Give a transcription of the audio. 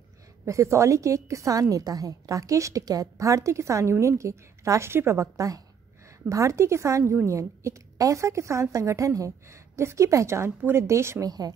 वह सिसौली के एक किसान नेता हैं। राकेश टिकैत भारतीय किसान यूनियन के राष्ट्रीय प्रवक्ता हैं। भारतीय किसान यूनियन एक ऐसा किसान संगठन है जिसकी पहचान पूरे देश में है।